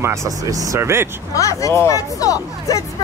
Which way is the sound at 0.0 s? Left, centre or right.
Right.